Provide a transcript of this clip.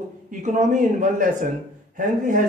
Economy in One Lesson, Henry has